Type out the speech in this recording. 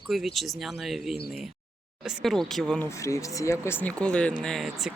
Вітчизняної війни. Скільки років Онуфріївці, якось ніколи не цікаво.